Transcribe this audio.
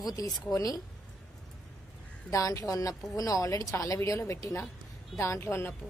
పువ్వు తీసుకొని దాంట్లో ఉన్న పువ్వును ఆల్రెడీ చాలా వీడియోలో పెట్టిన, దాంట్లో ఉన్న పువ్వు.